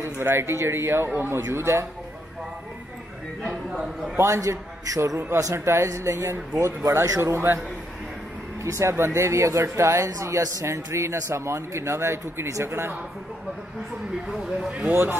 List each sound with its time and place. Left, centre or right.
0.0 s speech: right
1.4 s speech: right
4.2 s a man's voice: right
5.5 s speech: right
6.6 s speech: right
7.2 s a man's voice: right
8.6 s a man's voice: right
12.6 s speech: right
14.2 s speech: centre
14.6 s a man's voice: centre